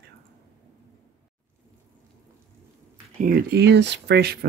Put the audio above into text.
Here it is, fresh from